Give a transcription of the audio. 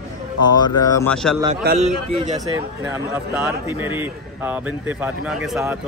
और माशाल्लाह कल की जैसे अफ्तार थी मेरी बिनते फ़ातिमा के साथ।